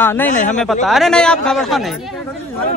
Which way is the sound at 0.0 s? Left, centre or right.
Centre.